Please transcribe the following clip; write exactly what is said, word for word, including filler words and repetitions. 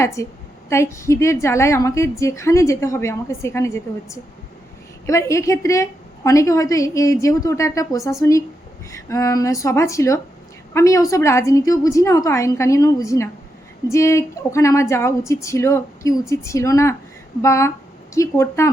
আছে, তাই খিদের জ্বালায় আমাকে যেখানে যেতে হবে আমাকে সেখানে যেতে হচ্ছে। এবার এক্ষেত্রে অনেকে হয়তো এ যেহেতু ওটা একটা প্রশাসনিক সভা ছিল, আমি ওসব রাজনীতিও বুঝি না, অত আইন কানুনও বুঝি না যে ওখানে আমার যাওয়া উচিত ছিল কি উচিত ছিল না বা কী করতাম।